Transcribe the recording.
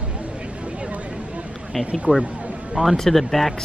I think we're onto the back